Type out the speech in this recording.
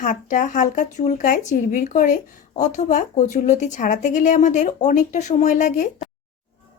হাতটা হালকা চুলকায়, চিরবির করে, অথবা কচুরলতি ছাড়াতে গেলে আমাদের অনেকটা সময় লাগে।